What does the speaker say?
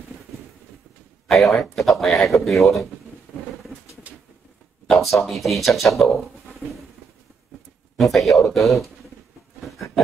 Hay lắm ấy, cái tập này hay cực kỳ luôn đấy. Đọc xong đi thi chắc chắn đỗ. Nhưng phải hiểu được cơ.